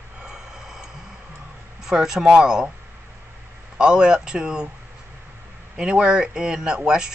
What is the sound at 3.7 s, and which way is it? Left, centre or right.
Speech, centre.